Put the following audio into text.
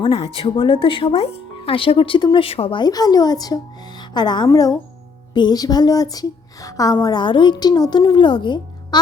কেমন আছো বলো তো সবাই? আশা করছি তোমরা সবাই ভালো আছো, আর আমরাও বেশ ভালো আছি। আমার আরও একটি নতুন ভ্লগে।